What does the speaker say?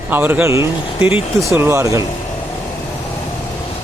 அவர்கள் திரித்து சொல்வார்கள்.